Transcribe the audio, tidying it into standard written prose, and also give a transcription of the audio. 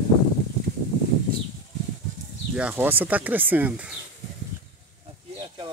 E a roça está crescendo. Aqui é aquela.